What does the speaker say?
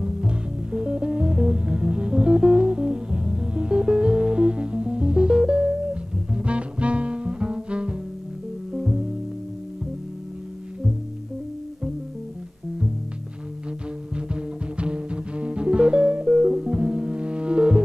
(no speech)